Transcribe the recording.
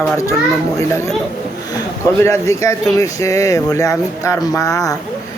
যাওয়ার জন্য মহিলা গেল। কবিরাজ জিকায়, তুমি কে? বলে, আমি তার মা।